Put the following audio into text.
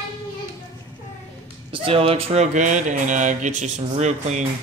It still looks real good and gets you some real clean